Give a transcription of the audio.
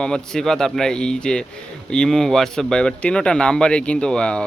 মোহাম্মদ সিফাত। আপনার এই যে ইমো, হোয়াটসঅ্যাপ, ভাইবার তিনোটা নাম্বারে কিন্তু।